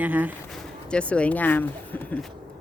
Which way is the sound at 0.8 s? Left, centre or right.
Centre.